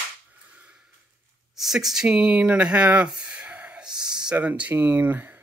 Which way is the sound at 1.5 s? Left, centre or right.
Centre.